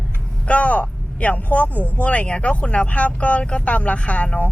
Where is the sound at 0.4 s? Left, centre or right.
Left.